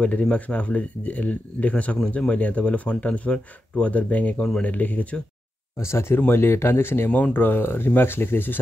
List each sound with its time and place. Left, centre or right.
0.0 s speech: left
5.8 s speech: left
6.1 s speech: left